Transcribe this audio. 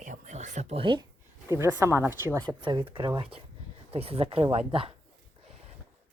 Я мила сапоги. Ти вже сама навчилася це відкривати. Тобто закривати, да.